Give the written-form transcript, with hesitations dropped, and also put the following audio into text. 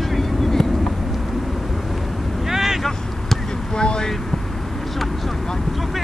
Yes! Good boy. Drop it.